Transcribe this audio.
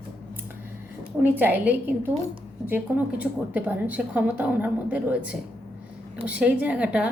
উনি চাইলেই কিন্তু যে কোনো কিছু করতে পারেন, সে ক্ষমতা ওনার মধ্যে রয়েছে। তো সেই জায়গাটা।